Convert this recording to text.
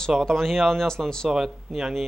الصورة. طبعا هي أنا أصلا الصورة يعني.